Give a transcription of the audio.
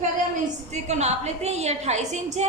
पहले हम इस को नाप लेते हैं। ये 28 इंच है।